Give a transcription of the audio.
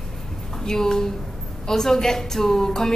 You also get to